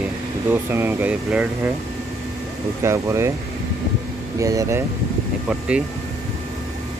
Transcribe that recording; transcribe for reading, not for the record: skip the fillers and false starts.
200 mm का ये plate है, उसका ऊपर दिया जा रहा है ये पट्टी।